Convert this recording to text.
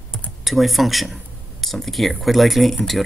to my function, something here, quite likely into